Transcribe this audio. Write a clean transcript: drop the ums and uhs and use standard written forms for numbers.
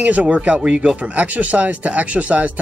Is a workout where you go from exercise to exercise to